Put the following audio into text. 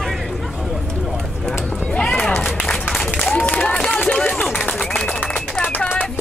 Good job, 5.